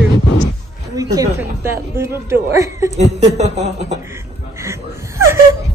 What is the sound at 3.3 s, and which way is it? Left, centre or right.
Speech, right.